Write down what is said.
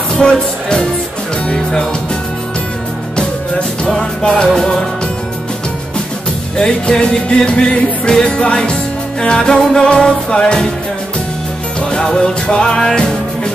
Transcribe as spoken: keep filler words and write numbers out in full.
Footsteps can be counted, that's one by one. Hey, can you give me free advice? And I don't know if I can, but I will try.